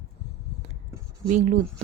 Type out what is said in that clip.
วิ่งรูด